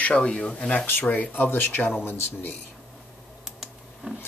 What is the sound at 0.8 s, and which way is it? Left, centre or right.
Speech, left.